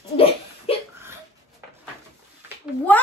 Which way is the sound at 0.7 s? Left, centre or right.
Centre.